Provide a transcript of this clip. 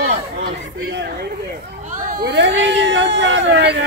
Oh, they got it right there. Whatever you do, don't drop it right now.